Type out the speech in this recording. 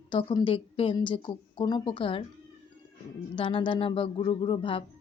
তখন দেখবেন যে কোনো প্রকার দানা দানা বা গুঁড়ো গুঁড়ো ভাব।